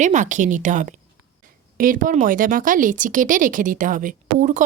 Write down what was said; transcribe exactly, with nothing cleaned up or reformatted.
মাখিয়ে নিতে হবে। এরপর ময়দা মাখা লেচি কেটে রেখে দিতে হবে। পুর।